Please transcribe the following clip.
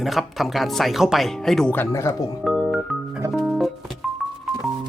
นะครับทำการใส่เข้าไปให้ดูกันนะครับผม นะครับ